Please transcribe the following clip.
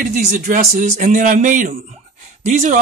These addresses and then I made them. These are